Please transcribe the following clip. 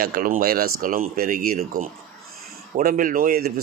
வைரஸ்களும் பெருகி இருக்கும். உடம்பில் நோய் எதிர்ப்பு.